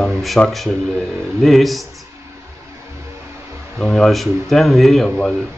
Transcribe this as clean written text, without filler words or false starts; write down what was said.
לממשק של list, לא נראה לי שהוא ייתן לי, אבל.